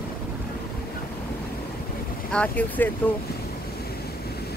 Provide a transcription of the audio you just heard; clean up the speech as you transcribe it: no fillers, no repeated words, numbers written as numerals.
Aqui o setor.